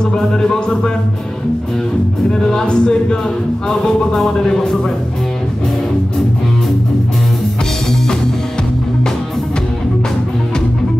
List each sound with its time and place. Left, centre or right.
0.0 s music: centre
2.4 s speech: centre